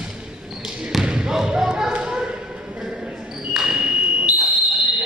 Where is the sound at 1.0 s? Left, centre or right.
Right.